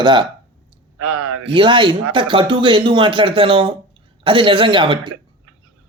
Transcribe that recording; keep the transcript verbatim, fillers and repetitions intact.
కదా. ఆ, అది. ఇలా ఇంత కటువుగా ఎందుకు మాట్లాడతాను? అది నిజం కాబట్టి.